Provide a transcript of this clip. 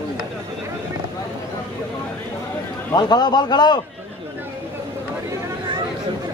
बाल खड़ाओ, बाल खड़ाओ।